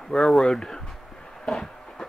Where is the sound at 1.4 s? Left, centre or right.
Centre.